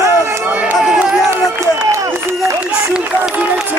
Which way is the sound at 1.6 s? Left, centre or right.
Right.